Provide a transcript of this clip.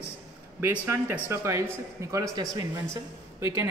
Based on Tesla coils, Nikola Tesla invention, we can